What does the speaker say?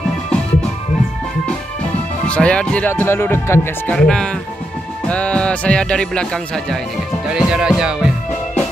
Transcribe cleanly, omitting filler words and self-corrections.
Saya tidak terlalu dekat guys, karena saya dari belakang saja ini guys, dari jarak jauh ya.